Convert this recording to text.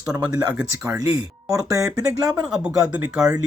Naman nila agad si Carly. Korte, pinaglaban ng abogado ni Carly.